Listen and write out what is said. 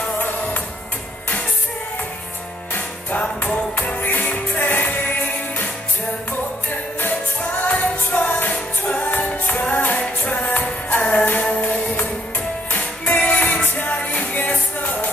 반복된 replay 잘못된 내 try try try try try. 매일 이 자리에서.